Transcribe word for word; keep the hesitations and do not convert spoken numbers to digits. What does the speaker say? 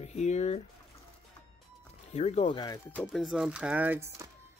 Here, here we go, guys. Let's open some packs.